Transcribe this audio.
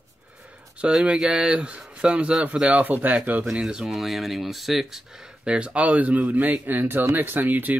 So anyway, guys, thumbs up for the awful pack opening. This is only M16. There's always a move to make, and until next time, YouTube.